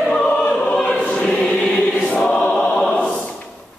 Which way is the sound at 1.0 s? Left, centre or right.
Left.